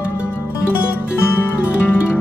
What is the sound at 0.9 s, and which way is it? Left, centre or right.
Music, left.